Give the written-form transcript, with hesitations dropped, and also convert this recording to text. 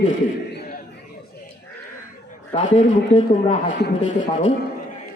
গেছে, তাদের মুখে তোমরা হাসি ফুটাতে পারো।